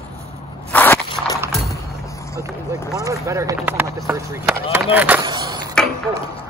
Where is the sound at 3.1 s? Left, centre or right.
Centre.